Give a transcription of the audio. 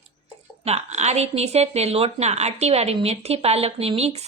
તો આ રીતની છે તે લોટના આટીવાળી મેથી પાલકની મિક્સ.